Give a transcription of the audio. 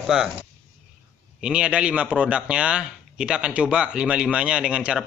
Apa? Ini ada 5 produknya. Kita akan coba lima-limanya dengan cara.